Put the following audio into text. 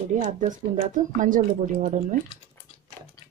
ಪೊಡಿ ಅರ್ಧ ಸ್ಪೂನ್ ದಾತು ಮಂಜಲ್ದ ಪೊಡಿ ಪಾಡೊನ್ವೆ.